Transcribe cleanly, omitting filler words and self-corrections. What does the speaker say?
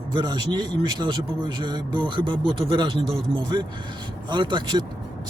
Wyraźnie i myślał, że chyba było to wyraźnie do odmowy, ale tak się.